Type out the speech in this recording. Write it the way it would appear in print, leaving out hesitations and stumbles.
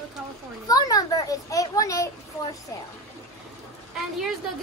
California. Phone number is 818 for sale. And here's the